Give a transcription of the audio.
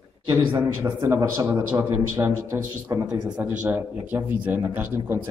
Kiedyś, zanim się ta scena Warszawa zaczęła, to ja myślałem, że to jest wszystko na tej zasadzie, że jak ja widzę na każdym koncercie,